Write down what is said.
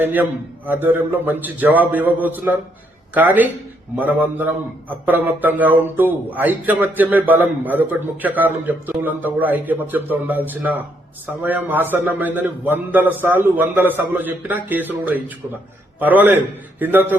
సైన్యం ఆధ్వర్యంలో మంచి జవాబు ఇవ్వబోతున్నారు. కానీ మనమందరం అప్రమత్తంగా ఉంటూ ఐకమత్యమే బలం, అదొకటి ముఖ్య కారణం చెప్తూ కూడా ఐకమత్యంతో ఉండాల్సిన సమయం ఆసన్నమైందని వందల సార్లు వందల సభలో చెప్పినా కేసులు కూడా ఇచ్చుకున్నా పర్వాలేదు. హిందుత్వ.